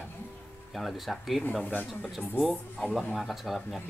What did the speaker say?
Yang lagi sakit mudah-mudahan cepat sembuh, Allah mengangkat segala penyakit.